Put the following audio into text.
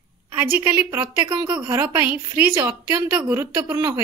ଆଜିକାଲି ପ୍ରତ୍ୟେକଙ୍କ ଘର ପାଇଁ ଫ୍ରିଜ୍ ଅତ୍ୟନ୍ତ ଗୁରୁତ୍ୱପୂର୍ଣ୍ଣ।